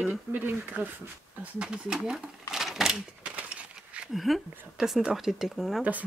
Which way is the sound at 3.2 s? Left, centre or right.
Right.